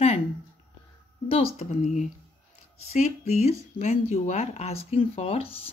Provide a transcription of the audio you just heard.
Friend, दोस्त बनिए। Say please when you are asking for.